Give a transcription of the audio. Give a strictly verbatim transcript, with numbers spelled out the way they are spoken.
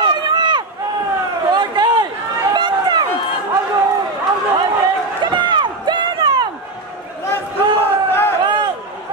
Jongen! Pak hem! Kom aan, doe dan!